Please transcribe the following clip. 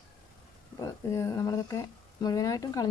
അപ്പോൾ നമ്മളതൊക്കെ മുഴുവനായിട്ടും കളഞ്ഞു.